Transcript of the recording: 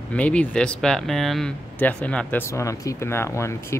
Maybe this Batman. Definitely not this one. I'm keeping that one.